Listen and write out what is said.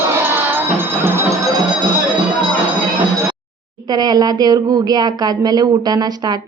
ಈ ಥರ ಎಲ್ಲ ದೇವ್ರಿಗೂ ಉಗೆ ಹಾಕಾದ್ಮೇಲೆ ಊಟನ ಸ್ಟಾರ್ಟ್.